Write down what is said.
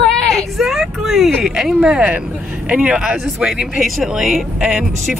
Exactly. Amen. And you know, I was just waiting patiently, and she